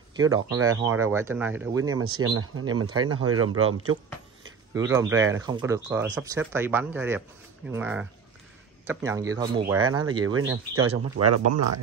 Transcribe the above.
Kéo đọt nó ra hoa ra quả trên này để quý anh em mình xem nè. Anh em mình thấy nó hơi ròm ròm chút, kiểu ròm rè này, không có được sắp xếp tay bánh cho đẹp, nhưng mà chấp nhận vậy thôi. Mùa quẻ nó là gì quý anh em, chơi xong hết quẻ là bấm lại.